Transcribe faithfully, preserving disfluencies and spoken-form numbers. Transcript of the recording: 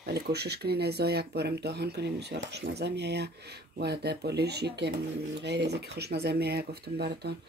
ولی کوشش کنین از یک بار امتحان کنین، بسیار خوشمزه میایه. و در پالیشی که غیر از که خوشمزه میایه گفتم براتون.